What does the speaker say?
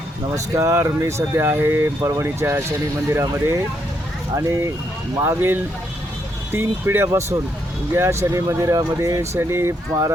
नमस्कार, मी सध्या आहे परभणीच्या शनी मंदिरामध्ये आणि मागील 3 पिढ्यापासून या शनी मंदिरामध्ये शनी महाराज.